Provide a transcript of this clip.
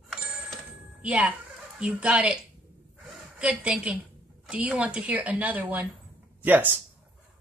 Yeah, you got it. Good thinking. Do you want to hear another one? Yes.